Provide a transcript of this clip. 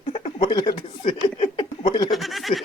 বইলে দিছি, বইলে দিছি।